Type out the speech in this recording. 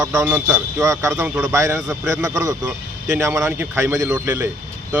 लॉकडाऊननंतर किंवा कर्जामधून थोडं बाहेर येण्याचा प्रयत्न करत होतो, त्यांनी आम्हाला आणखी खाईमध्ये लोटलेलं आहे. तर.